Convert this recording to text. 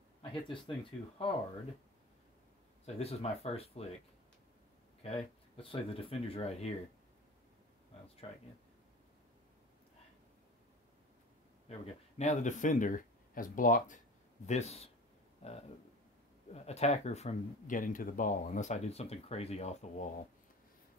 I hit this thing too hard, so this is my first flick. Okay, let's say the defender's right here. Let's try again. There we go. Now the defender has blocked this attacker from getting to the ball, unless I did something crazy off the wall.